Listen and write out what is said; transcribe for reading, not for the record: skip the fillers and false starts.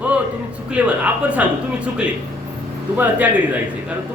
हो, तुम्ही चुकले म्हणा, आपण सांगू तुम्ही चुकले, तुम्हाला त्या घरी जायचंय, कारण.